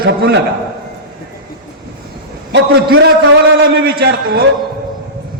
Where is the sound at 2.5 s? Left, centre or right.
Right.